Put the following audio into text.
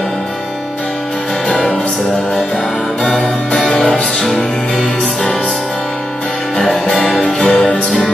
Loves Obama, loves Jesus, America too.